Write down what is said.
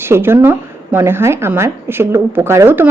সেজন্য মনে হয় আমার সেগুলো উপকারও।